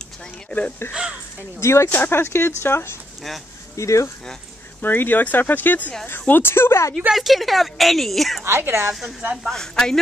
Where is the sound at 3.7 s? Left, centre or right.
Left.